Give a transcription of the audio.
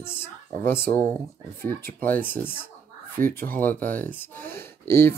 Of us all, in future places, future holidays, even.